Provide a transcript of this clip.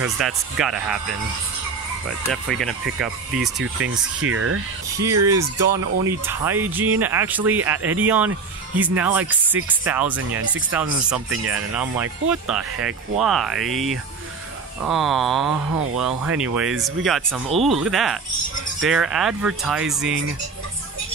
Because that's gotta happen. But definitely gonna pick up these two things here. Here is Don Onitaijin. Actually, at Edion, he's now like 6,000 yen, 6,000 something yen. And I'm like, what the heck, why? Oh, well, anyways, we got some, ooh, look at that. They're advertising.